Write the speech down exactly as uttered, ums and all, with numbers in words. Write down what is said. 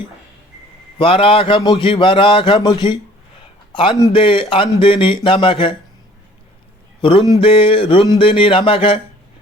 வராகமுகி வராகமுகி அந்தே அந்தினி நமக. ருந்தே ருந்தினி நமக.